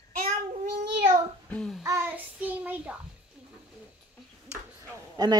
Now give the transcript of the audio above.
And we need to see my dog. And